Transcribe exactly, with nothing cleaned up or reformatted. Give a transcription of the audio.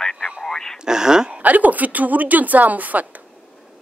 Aha. Ariko mfite uburyo nzamufata.